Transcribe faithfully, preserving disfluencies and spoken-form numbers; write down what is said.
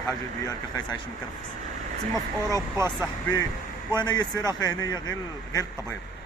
حاجة ديالك أخي، تعيش مكرفس تما في أوروبا صاحبي. وهنايا سير أخي، هنايا غير غير الطبيب.